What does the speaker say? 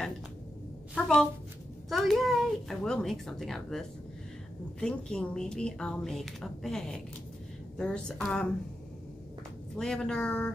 And purple. So yay! I will make something out of this. I'm thinking maybe I'll make a bag. There's lavender.